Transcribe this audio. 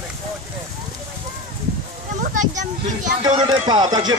Jdou do depa, takže.